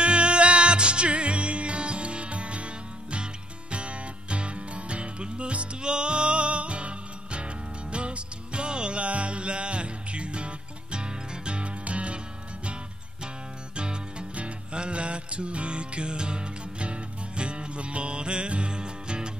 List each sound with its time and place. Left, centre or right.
0.0 s music: right
13.7 s music: right